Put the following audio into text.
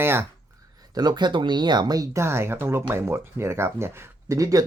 อ่ะ จะลบแค่ตรงนี้อ่ะไม่ได้ครับต้องลบใหม่หมดเนี่ยนะครับเนี่ยนิดเดียว